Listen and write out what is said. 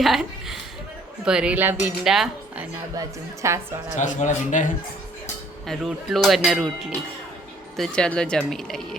યાર, ભરેલા ભીંડા અને આ બાજુ છાસવાળા. છાસવાળા ભીંડા છે. રોટલો અને રોટલી. તો ચલો જમી લઈએ.